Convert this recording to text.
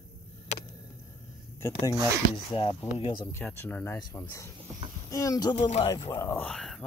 Good thing that these bluegills I'm catching are nice ones. Into the Livewell.